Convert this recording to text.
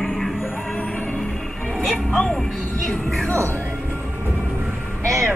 If only you could.